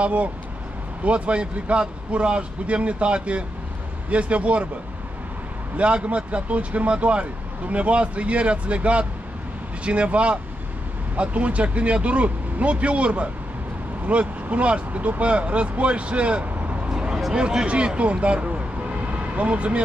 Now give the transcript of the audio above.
Bravo, toți v-au implicat cu curaj, cu demnitate. Este vorbă. Leagă-mă atunci când mă doare. Dumneavoastră ieri ați legat de cineva atunci când i-a durut. Nu pe urmă. Noi cunoaște că după război și nu știu ce-i tu, dar vă mulțumesc.